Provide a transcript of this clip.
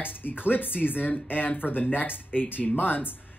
Eclipse season and for the next 18 months.